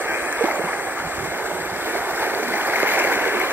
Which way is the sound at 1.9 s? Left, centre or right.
Right.